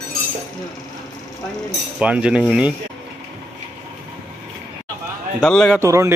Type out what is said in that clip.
Panj ne hini. Dallaga tu rondi.